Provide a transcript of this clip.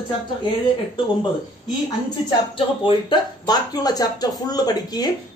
Chapter 7, 8, 9 ഈ 5 chapter പോയിട്ട് ബാക്കിയുള്ള ചാപ്റ്റർ ഫുള്ള് പഠിക്കുകയും.